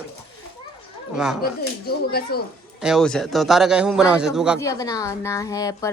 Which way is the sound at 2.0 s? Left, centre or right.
Left.